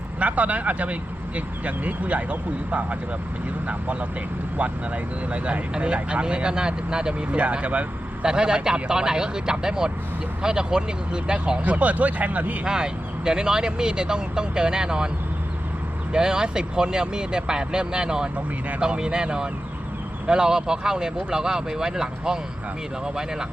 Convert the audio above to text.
ณตอนนั้นอาจจะเป็นอย่างนี้ครูใหญ่เขาคุยหรือเปล่าอาจจะแบบไปยืมสนามบอลเราเตะทุกวันอะไรหลายๆ อันนี้ หลายๆครั้ง อันนี้ก็น่าจะมีส่วนนะ อาจจะแบบ แต่ถ้าจะจับตอนไหนก็คือจับได้หมด ถ้าจะค้นนี่ก็คือได้ของหมด คือเปิดถ้วยแทงอะพี่ ใช่อย่างน้อยๆเนี่ยมีดเนี่ยต้องเจอแน่นอน อย่างน้อยๆ10 คนเนี่ยมีดเนี่ย8 เล่มแน่นอน ต้องมีแน่นอน ต้องมีแน่นอน แล้วเราก็พอเข้าเรียนปุ๊บเราก็เอาไปไว้ในหลังห้อง ครับ มีดเราก็ไว้ในหลัง